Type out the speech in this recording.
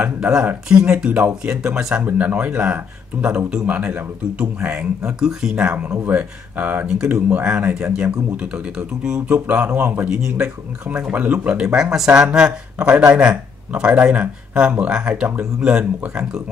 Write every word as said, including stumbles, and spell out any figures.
Đã là khi ngay từ đầu khi enter Masan mình đã nói là chúng ta đầu tư mã này là đầu tư trung hạn, nó cứ khi nào mà nó về à, những cái đường em a này thì anh chị em cứ mua từ từ từ từ chút chút chút đó, đúng không? Và dĩ nhiên đây không đây không phải là lúc là để bán Masan ha, nó phải ở đây nè, nó phải ở đây nè ha, em a hai trăm đang hướng lên một cái kháng cự.